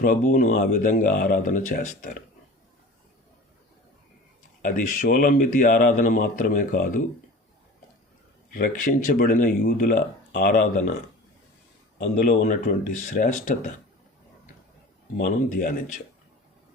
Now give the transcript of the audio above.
ప్రభువును ఆ విధంగా ఆరాధన చేస్తారు. అది షూలమ్మితి ఆరాధన మాత్రమే కాదు, రక్షించబడిన యూదుల ఆరాధన, అందులో ఉన్నటువంటి శ్రేష్టత మనం ధ్యానించాం.